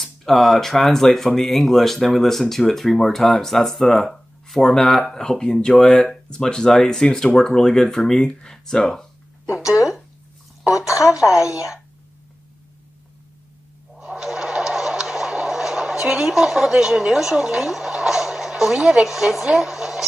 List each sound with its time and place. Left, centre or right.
0.0 s speech: centre
9.6 s speech: left
10.9 s speech: left
13.9 s a sound: centre
19.0 s speech: centre